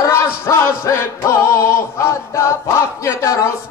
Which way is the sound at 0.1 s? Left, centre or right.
Left.